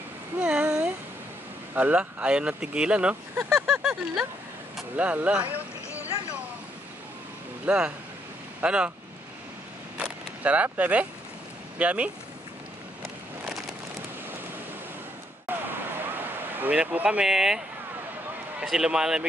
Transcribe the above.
Yeah. Ala, ayaw na tigilan, no? Ala. Ala, ala. Ayaw tigilan, no? Ala. Ano? Sarap, bebe? Yummy? Uwi na po kami. Kasi lumalamig.